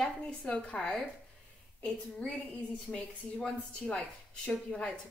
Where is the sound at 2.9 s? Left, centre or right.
Centre.